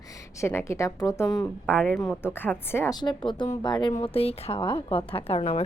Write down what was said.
সে নাকি এটা প্রথমবারের মতো খাচ্ছে। আসলে প্রথমবারের মতোই খাওয়া কথা, কারণ আমার